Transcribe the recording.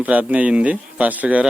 ప్రార్థన అయ్యింది. పాస్టర్ గారు.